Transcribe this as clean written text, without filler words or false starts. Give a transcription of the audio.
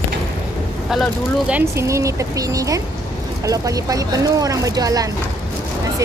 Kalau dulu kan, sini ni tepi ni kan, kalau pagi-pagi penuh orang berjualan nasi.